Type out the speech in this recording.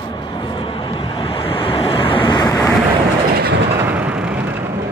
(no speech)